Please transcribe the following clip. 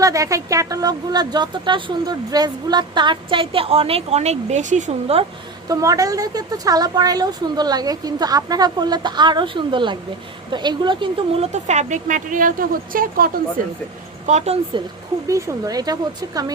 দেখাই ক্যাটালগুলো যতটা সুন্দর, ড্রেসগুলো তার চাইতে অনেক অনেক বেশি সুন্দর। তো মডেলদেরকে তো ছালা পরাইলেও সুন্দর লাগে, কিন্তু আপনারা পরলে তো আরো সুন্দর লাগবে। তো এগুলো কিন্তু মূলত ফ্যাব্রিক ম্যাটেরিয়ালটা হচ্ছে cotton silk, cotton silk খুবই সুন্দর। এটা হচ্ছে।